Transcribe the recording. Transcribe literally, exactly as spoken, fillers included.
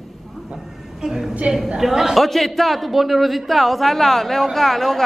Cik Ta. Oh, Cik Ta tu Bonda Rosita. Oh, salah. Lain orang, lain orang.